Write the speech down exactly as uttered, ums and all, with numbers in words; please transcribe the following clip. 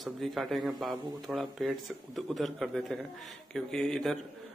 सब्जी काटेंगे। बाबू को थोड़ा पेट से उधर कर देते हैं क्योंकि इधर।